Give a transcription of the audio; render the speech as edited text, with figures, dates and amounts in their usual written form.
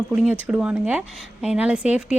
பிடுங்கி வச்சுக்கிடுவானுங்க. அதனால் சேஃப்டி.